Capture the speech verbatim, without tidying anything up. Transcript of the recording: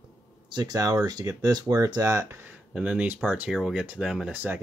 Six hours to get this where it's at, and then these parts here, we'll get to them in a second.